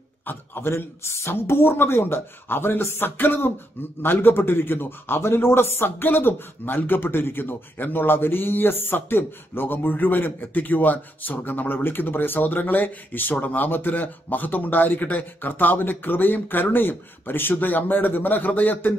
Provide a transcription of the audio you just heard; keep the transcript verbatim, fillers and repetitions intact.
അത് അവനിൽ സമ്പൂർണതയുണ്ട്, അവനിൽ സകലതും നൽകപ്പെട്ടിരിക്കുന്നു, അവനിലൂടെ സകലതും നൽകപ്പെട്ടിരിക്കുന്നു എന്നുള്ള വലിയ സത്യം ലോകം മുഴുവനും എത്തിക്കുവാൻ സ്വർഗം നമ്മളെ വിളിക്കുന്നു. പ്രിയ സഹോദരങ്ങളെ, ഈശോയുടെ നാമത്തിന് മഹത്വമുണ്ടായിരിക്കട്ടെ. കർത്താവിന്റെ കൃപയും കരുണയും പരിശുദ്ധ അമ്മയുടെ വിമല ഹൃദയത്തിന്റെ